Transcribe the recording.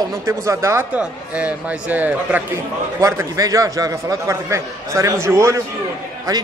Não temos a data, mas é para quem quarta que vem já falado quarta que vem, estaremos de olho. A gente